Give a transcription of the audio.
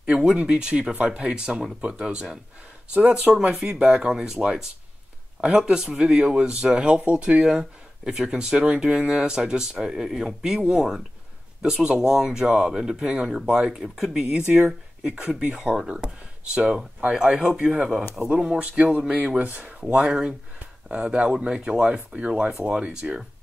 It wouldn't be cheap if I paid someone to put those in. So that's sort of my feedback on these lights. I hope this video was helpful to you. If you're considering doing this, be warned. This was a long job, and depending on your bike, it could be easier, it could be harder. So I hope you have a little more skill than me with wiring. That would make your life a lot easier.